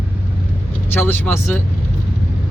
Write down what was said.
Çalışması.